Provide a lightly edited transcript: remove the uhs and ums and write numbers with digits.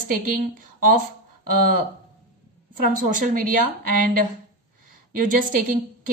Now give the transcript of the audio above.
Taking off from social media and you're just taking.